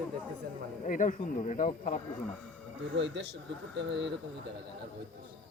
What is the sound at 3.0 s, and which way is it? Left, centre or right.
Speech, right.